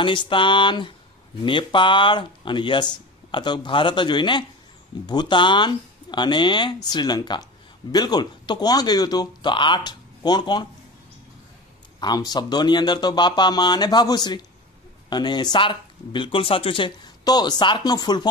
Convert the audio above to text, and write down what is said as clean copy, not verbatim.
અફઘાનિસ્તાન, નેપાળ અને યસ, આ તો ભારત જ હોય ને, ભૂતાન અને શ્રીલંકા. બિલકુલ. તો કોણ ગયું હતું? તો 8. કોણ કોણ? આમ શબ્દોની અંદર તો બાપા, મા અને ભાભુશ્રી અને સાર્ક, બિલકુલ સાચું છે. તો સાર્કનું ફૂલ ફોર્મ.